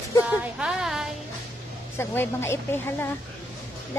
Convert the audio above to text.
Bye. Hi. Sagway mga ipe hala.